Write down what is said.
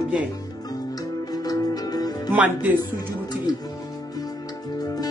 Bien. Manden sujurutigi.